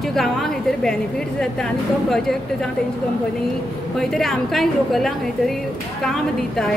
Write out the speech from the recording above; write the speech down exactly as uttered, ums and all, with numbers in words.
गांवां खंय तरी बेनिफीट जाता आनी तो प्रोजेक्ट जावं तेंची कंपनी खंय तरी आमकांय लोकलांक खंय तरी काम दिता.